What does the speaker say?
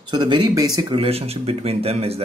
So the very basic relationship between them is